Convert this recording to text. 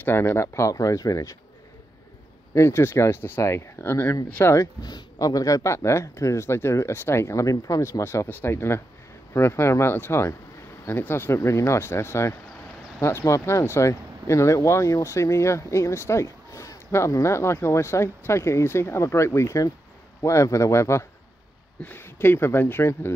Down at that Parkrose Village. It just goes to say. And so I'm going to go back there because they do a steak, and I've been promising myself a steak dinner for a fair amount of time, and it does look really nice there, so that's my plan. So in a little while you'll see me eating a steak. But other than that, like I always say, take it easy, have a great weekend, whatever the weather, keep adventuring.